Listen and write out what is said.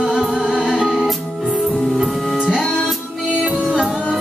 Tell me you love.